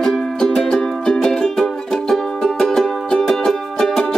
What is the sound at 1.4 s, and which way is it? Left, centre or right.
Music, centre.